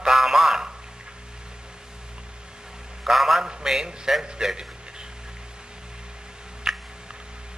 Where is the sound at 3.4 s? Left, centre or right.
Right.